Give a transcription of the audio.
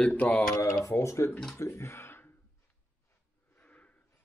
Der er forskel måske.